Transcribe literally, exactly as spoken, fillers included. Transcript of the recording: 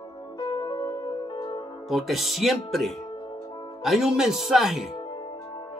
Porque siempre hay un mensaje.